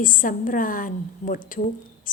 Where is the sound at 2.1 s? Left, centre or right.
Left.